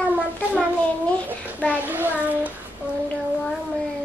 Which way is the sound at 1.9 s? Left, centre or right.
Right.